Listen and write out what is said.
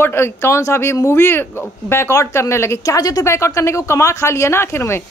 कौन सा भी मूवी बैकआउट करने लगे। क्या जो थे बैकआउट करने के, वो कमा खा लिया ना आखिर में।